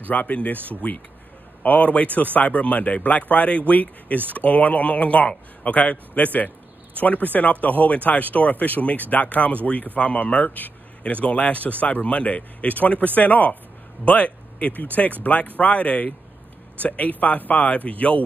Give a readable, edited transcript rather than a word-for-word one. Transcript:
Dropping this week, all the way till Cyber Monday. Black Friday week is on, okay? Listen, 20% off the whole entire store. officialminx.com is where you can find my merch, and it's gonna last till Cyber Monday. It's 20% off, but if you text Black Friday to 855-YO